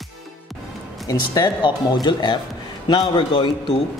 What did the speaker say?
Instead of module F, now we're going to